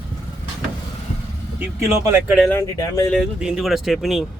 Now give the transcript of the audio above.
Dicky లోపల ఎక్కడ ఎలాంటి డ్యామేజ్ లేదు. దీనికి కూడా స్టెప్ని.